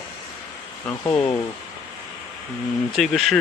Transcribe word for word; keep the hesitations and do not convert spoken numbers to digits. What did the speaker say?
然后，嗯，这个是。